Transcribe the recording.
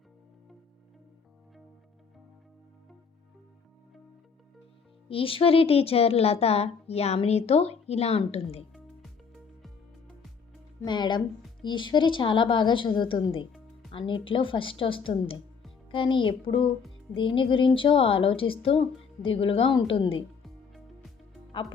Eshwari teacher లత యామినితో ఇలా అంటుంది. Madam, Eshwari చాలా బాగా చదువుతుంది, అన్నిట్లో ఫస్ట్ వస్తుంది. కానీ ఎప్పుడూ దేని గురించో ఆలోచిస్తూ దిగులుగా ఉంటుంది.